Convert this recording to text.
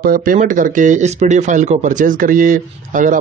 Payment करके इस PDF file को परचेज करिए। अगर आप।